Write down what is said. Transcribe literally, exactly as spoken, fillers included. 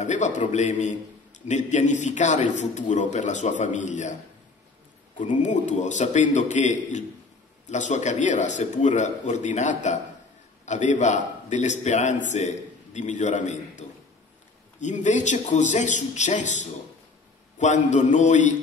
Aveva problemi nel pianificare il futuro per la sua famiglia, con un mutuo, sapendo che il, la sua carriera, seppur ordinata, aveva delle speranze di miglioramento. Invece cos'è successo quando noi